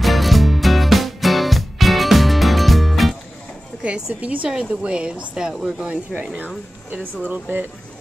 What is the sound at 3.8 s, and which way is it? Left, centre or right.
Speech, centre.